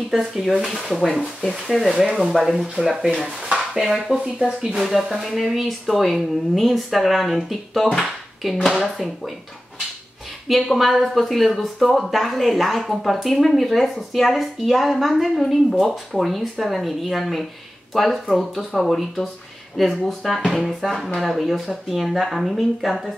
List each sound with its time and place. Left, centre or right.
0.1 s speech: centre
2.0 s speech: centre
4.6 s speech: right
5.3 s speech: centre
10.5 s speech: centre